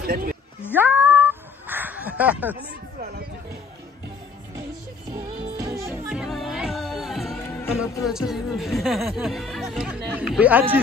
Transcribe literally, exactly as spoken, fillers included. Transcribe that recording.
Yeah! We artists.